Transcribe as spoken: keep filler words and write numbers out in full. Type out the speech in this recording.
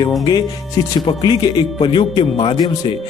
होंगे कि छिपकली के एक प्रयोग के माध्यम से।